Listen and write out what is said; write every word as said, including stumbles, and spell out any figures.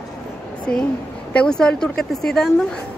Sí. ¿Te gustó el tour que te estoy dando?